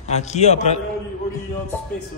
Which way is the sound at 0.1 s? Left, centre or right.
Left.